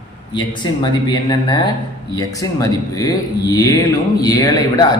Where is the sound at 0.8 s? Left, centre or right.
Centre.